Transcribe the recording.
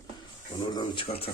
Onu oradan bir çıkartak.